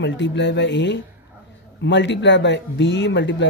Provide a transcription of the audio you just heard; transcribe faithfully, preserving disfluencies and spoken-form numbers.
Multiply by A multiply by B multiply.